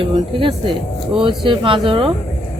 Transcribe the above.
বোন, ঠিক আছে। ও হচ্ছে মাজারও।